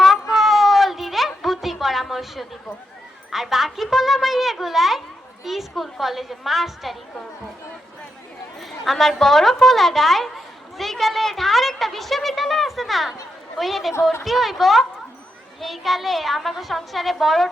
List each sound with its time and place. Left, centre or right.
0.0 s a sound: centre
3.3 s a woman's voice: centre
8.8 s a woman's voice: centre